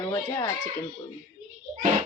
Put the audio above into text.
ভাজা আর চিকেন করবো।